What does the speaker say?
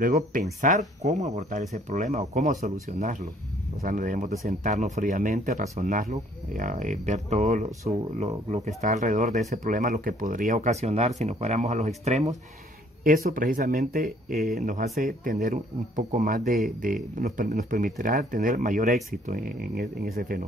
Luego pensar cómo abordar ese problema o cómo solucionarlo. O sea, debemos de sentarnos fríamente, razonarlo, ver todo lo que está alrededor de ese problema, lo que podría ocasionar si nos fuéramos a los extremos. Eso precisamente nos hace tener un poco más nos permitirá tener mayor éxito en ese fenómeno.